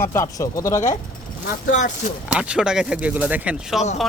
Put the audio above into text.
মাত্র 800। কত টাকায়? মাত্র 800। 800 টাকায় থাকবে এগুলো। দেখেন সব।